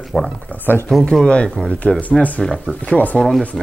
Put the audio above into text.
ご覧ください。東京大学の理系ですね、数学。今日は総論ですね。